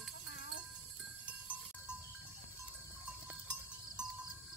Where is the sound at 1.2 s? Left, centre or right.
Centre.